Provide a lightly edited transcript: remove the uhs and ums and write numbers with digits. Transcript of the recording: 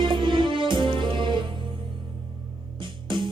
(no speech)